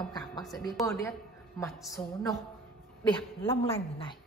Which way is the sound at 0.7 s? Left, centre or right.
Centre.